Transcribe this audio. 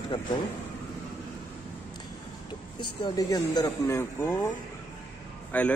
करते हैं। तो इस गाड़ी के अंदर अपने को एलॉय।